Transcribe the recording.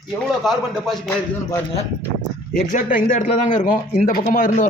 எவ்வளோ carbon deposit ஆகிருக்குதுன்னு பாருங்கள். எக்ஸாக்டாக இந்த இடத்துல தாங்க இருக்கும். இந்த பக்கமாக இருந்து.